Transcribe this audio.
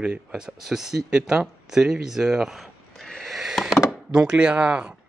Ouais, ça. Ceci est un téléviseur. Donc les rares.